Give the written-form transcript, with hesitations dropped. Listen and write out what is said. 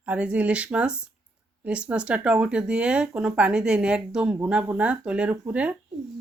আর এই যে ইলিশ মাছ, ইলিশ মাছটা টমেটো দিয়ে কোনো পানি দেয়নি, একদম ভুনা ভুনা তৈলের উপরে।